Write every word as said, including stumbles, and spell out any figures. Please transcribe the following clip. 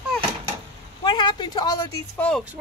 What happened to all of these folks?